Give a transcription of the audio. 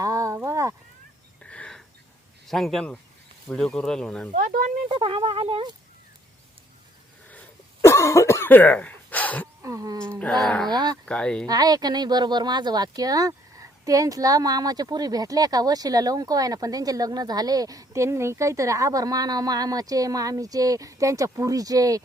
हा बघा. सांग त्यांना, व्हिडिओ करू राहिलो म्हणा आम्ही. ओ, 2 मिनिटं थांबा, आले हं. बघा मग, हा. काय? आहे का नाही बरोबर माझं वाक्य? त्यांना मामाच्या पुरी भेटल्या का वशीला लावून कवाय ना, पण त्यांचे लग्न झाले, त्यांनी काहीतरी आभार मानावं मामाचे, मामीचे, त्यांच्या पुरीचे.